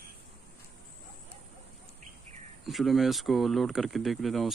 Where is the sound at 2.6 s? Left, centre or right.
Centre.